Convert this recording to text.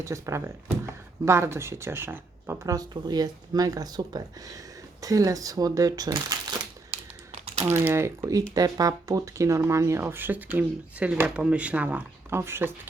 Sprawę. Bardzo się cieszę. Po prostu jest mega super. Tyle słodyczy. Ojejku. I te paputki normalnie o wszystkim Sylwia pomyślała. O wszystkim.